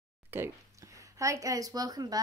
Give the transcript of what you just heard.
Go. Hi guys, welcome back.